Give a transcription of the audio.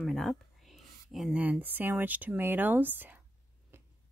It up. And then sandwich tomatoes.